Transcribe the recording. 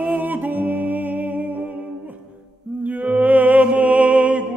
Могу, не могу.